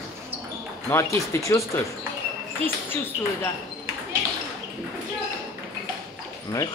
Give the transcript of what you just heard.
Ну а кисть ты чувствуешь? Кисть чувствую, да. Ну и